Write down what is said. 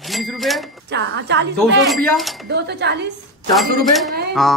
20 रुपए, 40 200 रुपया, 240, 400 रुपए। हाँ।